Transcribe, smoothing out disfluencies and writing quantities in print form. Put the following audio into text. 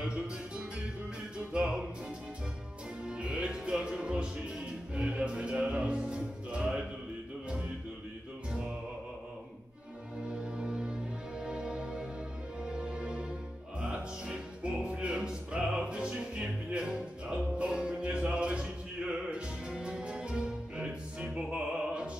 Little, little, little dam, nech tak groší veľa, veľa raz, daj little, little, little mám. A či poviem správne, či chybne, na tom nezáleží tiež. Keď si boháč,